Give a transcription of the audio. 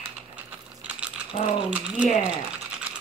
Oh yeah.